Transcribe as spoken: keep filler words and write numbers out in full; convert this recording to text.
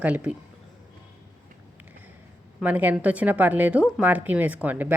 కలిపి. మనకి ఎంత వచ్చినా పర్లేదు, మార్కింగ్ వేసుకోండి.